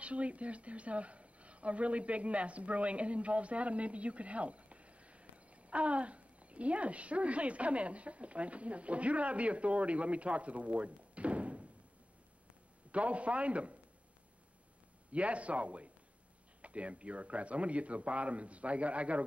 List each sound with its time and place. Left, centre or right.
0.0 s speech: right
12.9 s a man's voice: right
15.0 s a man's voice: right